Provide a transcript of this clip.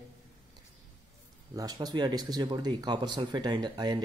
Last class we are discussing about the copper sulfate and iron.